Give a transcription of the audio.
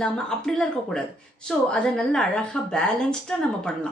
இல்லாமல் அப்படிலாம் இருக்கக்கூடாது. ஸோ அதை நல்லா அழகாக பேலன்ஸ்டாக நம்ம பண்ணலாம்.